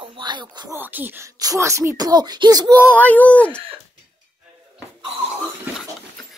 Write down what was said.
A wild Crocky. Trust me, bro. He's wild!